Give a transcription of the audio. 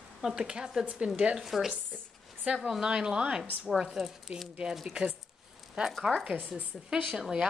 Like the cat that's been dead for several 9 lives worth of being dead, because that carcass is sufficiently